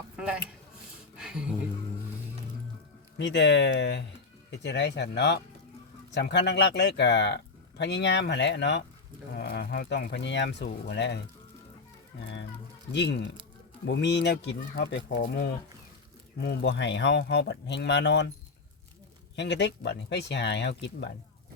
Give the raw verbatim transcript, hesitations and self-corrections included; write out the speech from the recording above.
เลย มีแต่เฮ็ดจังไดซั่นเนาะ สำคัญหลักๆเลยก็พยายามหั้นแหละเนาะเอ่อเฮาต้องพยายามสู้หั้นแหละ อ่ายิ่งบ่มีแนวกินเฮาไปขอหมู่ หมู่บ่ให้เฮาเฮาบัดแฮงมานอน แฮงกระติกบัดนี้ไผสิหาให้เฮากินบัดนี้